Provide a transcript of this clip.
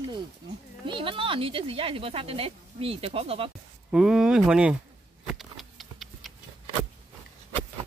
นี่มันนอนอยู่จังสิ ยายสิบ่ซักจังได๋ นี่เจ้าของก็ว่า อุ้ย หัวนี่